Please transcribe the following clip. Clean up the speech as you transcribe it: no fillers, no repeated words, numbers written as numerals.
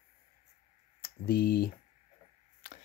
The